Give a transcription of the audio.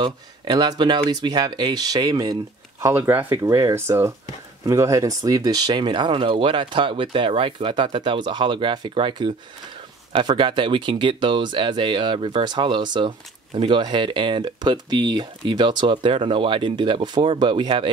And last but not least, we have a Shaymin holographic rare. So let me go ahead and sleeve this Shaymin. I don't know what I thought with that Raikou. I thought that that was a holographic Raikou. I forgot that we can get those as a reverse holo. So let me go ahead and put the Yveltal up there. I don't know why I didn't do that before, but we have a